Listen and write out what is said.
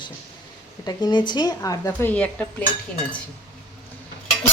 এটা কিনেছি। আর দেখো এই একটা প্লেট কিনেছি।